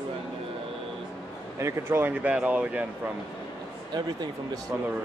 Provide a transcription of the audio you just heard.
And you're controlling that all again from everything from this. From the